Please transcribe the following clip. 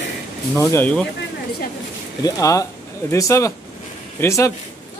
9 क्या आयु ऋषभ ऋषभ।